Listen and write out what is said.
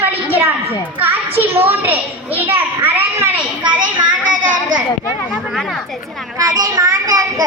அளிக்கிறான். காட்சி 3. இடம் அரண்மனை. கதை மாந்தர்கள். கதை மாந்தர்கள்.